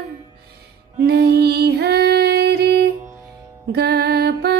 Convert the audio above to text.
नैहर ग।